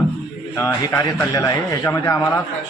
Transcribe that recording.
हे कार्य चाललेलं आहे. ह्याच्यामध्ये आम्हाला.